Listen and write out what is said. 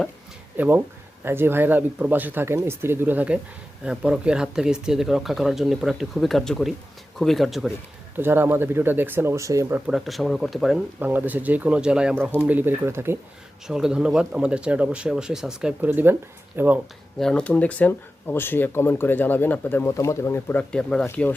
এবং যে ভাইয়েরা প্রবাসে থাকেন, স্ত্রী দূরে থাকে, পরকীয়ার হাত থেকে স্ত্রীদেরকে রক্ষা করার জন্য প্রোডাক্টটি খুবই কার্যকরী, খুবই কার্যকরী। তো যারা আমাদের ভিডিওটা দেখছেন অবশ্যই আমরা প্রোডাক্টটা সংগ্রহ করতে পারেন। বাংলাদেশের যে কোনো জেলায় আমরা হোম ডেলিভারি করে থাকি। সকলকে ধন্যবাদ। আমাদের চ্যানেলটা অবশ্যই অবশ্যই সাবস্ক্রাইব করে দিবেন এবং যারা নতুন দেখছেন অবশ্যই কমেন্ট করে জানাবেন আপনাদের মতামত এবং এই প্রোডাক্টটি আপনারা কী।